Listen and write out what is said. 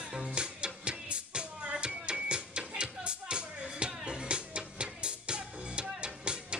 1, 2, 3, 4, 1. Paint those flowers. 1, 2, 3, 4. 1, 2.